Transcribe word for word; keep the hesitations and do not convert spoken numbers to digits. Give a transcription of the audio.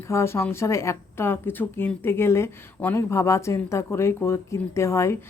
খাওয়া সংসারে একটা কিছু কিনতে গেলে অনেক ভাবা চিন্তা করেই কিনতে হয়।